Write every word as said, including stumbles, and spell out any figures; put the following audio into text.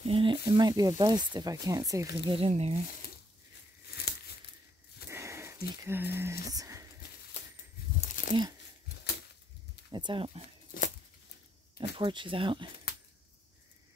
And it, it might be a bust if I can't safely get in there. Because, yeah, it's out. The porch is out.